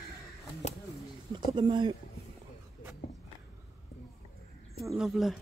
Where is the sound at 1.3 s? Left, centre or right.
Centre.